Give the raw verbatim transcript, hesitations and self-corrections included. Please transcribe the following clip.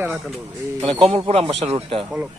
মানে কমলপুর আমবাসা রোডটা।